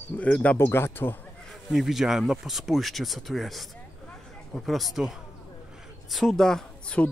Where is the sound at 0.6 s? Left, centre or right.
Left.